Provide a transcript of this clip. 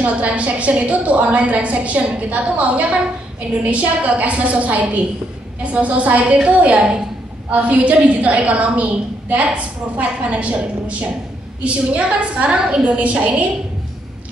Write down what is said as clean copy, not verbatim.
Transaction itu to online transaction. Kita tuh maunya kan Indonesia ke cashless society. Cashless society itu ya future digital economy that's provide financial inclusion. Isunya kan sekarang Indonesia ini.